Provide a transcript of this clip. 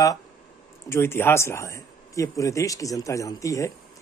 जो इतिहास रहा है ये पूरे देश की जनता जानती है।